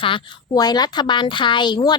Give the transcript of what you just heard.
หวยรัฐบาลไทยงวด